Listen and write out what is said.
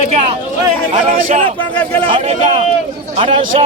1800, 1800।